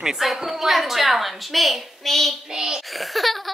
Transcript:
So who won the challenge? Me. Me. Me.